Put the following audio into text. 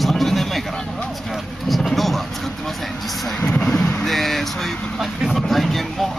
30年前から作られてます。ローは使ってません、実際。で、そういうことで、体験も。